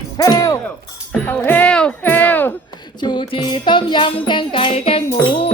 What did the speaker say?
เฮล เอาเฮลเฮล ชูชีต้มยำแกงไก่แกงหมู